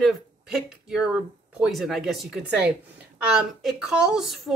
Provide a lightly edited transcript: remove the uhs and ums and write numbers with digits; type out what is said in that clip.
Of pick your poison, I guess you could say. It calls for